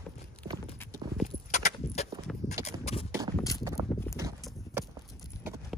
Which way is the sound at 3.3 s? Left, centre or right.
Centre.